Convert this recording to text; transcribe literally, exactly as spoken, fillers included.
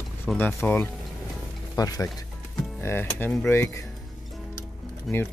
So that's all perfect. Uh, handbrake, neutral.